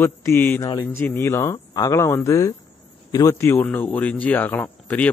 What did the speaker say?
24 inch நீளம், அகலம் வந்து 21 ஒரு இன்ச்சு அகலம். பெரிய.